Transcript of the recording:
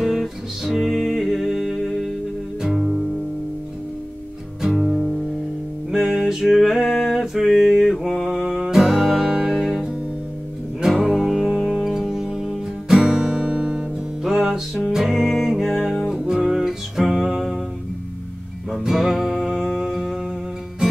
To see it. Measure everyone I've known, blossoming outwards from my mother.